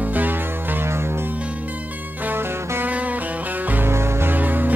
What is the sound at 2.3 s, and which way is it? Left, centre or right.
Music, right.